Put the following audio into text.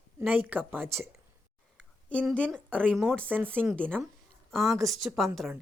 നൈക്കപ്പാച്ച്. Indian remote sensing ദിനം August 12.